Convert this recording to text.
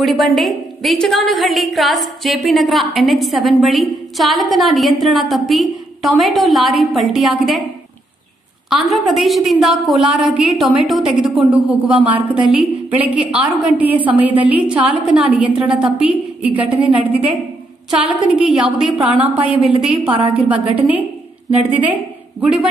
Gudibande Beechaganahalli cross JP Nagar NH 7 ಬಳಿ ಚಾಲಕನ ನಿಯಂತ್ರಣ ತಪ್ಪಿ ಟೊಮೆಟೊ ಲಾರಿ ಪಲ್ಟಿಯಾಗಿದೆ. ಆಂಧ್ರಪ್ರದೇಶದಿಂದ ಕೋಲಾರಗೆ ಟೊಮೆಟೊ ತೆಗೆದುಕೊಂಡು ಹೋಗುವ ಮಾರ್ಗದಲ್ಲಿ ಬೆಳಗ್ಗೆ 6 ಗಂಟೆಯ ಸಮಯದಲ್ಲಿ ಚಾಲಕನ ನಿಯಂತ್ರಣ ತಪ್ಪಿ ಈ ಘಟನೆ ನಡೆದಿದೆ. ಚಾಲಕನಿಗೆ ಯಾವುದೇ ಪ್ರಾಣಾಪಾಯವಿಲ್ಲದೆ ಪಾರಾಗಿರುವ ಘಟನೆ ನಡೆದಿದೆ.